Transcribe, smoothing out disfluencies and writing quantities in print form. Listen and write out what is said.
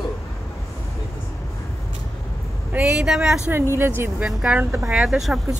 মানে এই দামে আসলে নিলে জিতবেন, কারণ তো ভাইয়াদের সবকিছু।